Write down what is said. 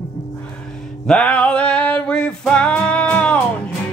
Now that we found you.